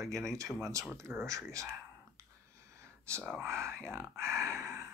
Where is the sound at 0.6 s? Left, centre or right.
Right.